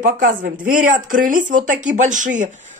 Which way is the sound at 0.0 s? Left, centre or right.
Right.